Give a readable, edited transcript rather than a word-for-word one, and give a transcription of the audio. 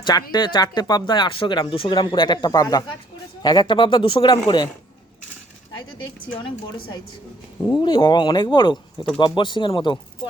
চারটে পাবদায় 800 গ্রাম, 200 গ্রাম করে এক একটা পাবদা, এক একটা পাবদা 200 গ্রাম করে। তাই তো দেখছি অনেক বড় সাইজ। উরে অনেক বড়, এ তো গব্বর সিং এর মতো।